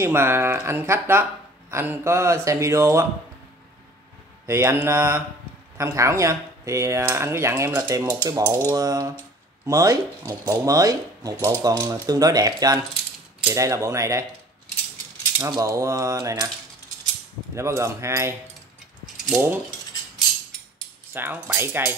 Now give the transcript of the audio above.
Nhưng mà anh khách đó, anh có xem video á thì anh tham khảo nha. Thì anh có dặn em là tìm một cái bộ mới, một bộ còn tương đối đẹp cho anh. Thì đây là bộ này đây, nó bộ này nè, nó bao gồm 2, 4, 6, 7 cây.